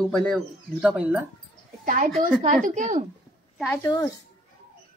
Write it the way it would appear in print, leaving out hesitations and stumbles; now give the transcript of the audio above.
तू पहले जूता पहन ला। टाइट होस का तू क्यों? टाइट होस।